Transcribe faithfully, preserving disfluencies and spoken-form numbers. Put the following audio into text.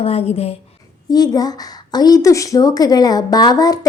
ವಾಗಿದೆ. ಈಗ ಐದು ಶ್ಲೋಕಗಳ ಭಾವಾರ್ಥ.